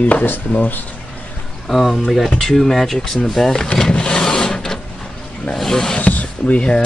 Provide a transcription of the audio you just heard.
Use this the most. We got two Magix in the back. Magix. We have.